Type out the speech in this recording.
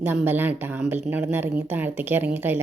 ഇത് അമ്പലമാണ് കേട്ടോ. അമ്പലത്തിന്റെ അവിടെ നിന്ന് ഇറങ്ങി താഴത്തേക്ക് ഇറങ്ങി.